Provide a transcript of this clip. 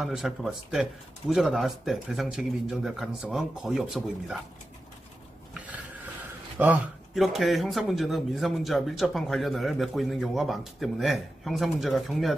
살펴봤을 때 무죄가 나왔을 때 배상 책임이 인정될 가능성은 거의 없어 보입니다. 이렇게 형사문제는 민사문제와 밀접한 관련을 맺고 있는 경우가 많기 때문에 형사문제가 경미하다.